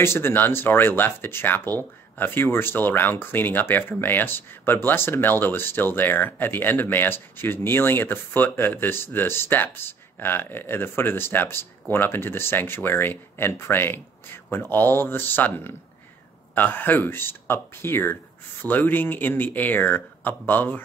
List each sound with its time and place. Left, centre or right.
0.0 s speech: left